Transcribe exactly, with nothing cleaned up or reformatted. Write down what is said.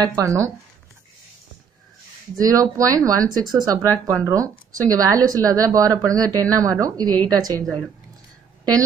பண்ணும். Zero point one six subtract பண்ணுறோம். So இங்கே வேல்யூஸ் இல்லாத பாரோ பண்ணுங்க, டென்னாக மாறும், இது எயிட்டாக சேஞ்ச் ஆகிடும். டென்.